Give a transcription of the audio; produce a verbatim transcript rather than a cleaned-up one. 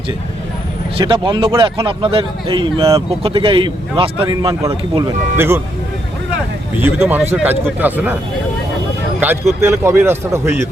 সেটা বন্ধ করে এখন আপনাদের এই আহ, পক্ষ থেকে এই রাস্তা নির্মাণ করা, কি বলবেন? দেখুন, বিজেপি তো মানুষের কাজ করতে আসে না, কাজ করতে গেলে কবেই রাস্তাটা হয়ে যেত।